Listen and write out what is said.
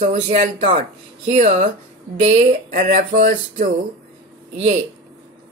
Social thought. Here, they refers to A.